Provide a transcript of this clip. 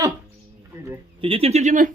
ชิมชิมชิมชิมเลย